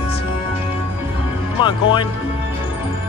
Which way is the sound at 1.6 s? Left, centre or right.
Centre.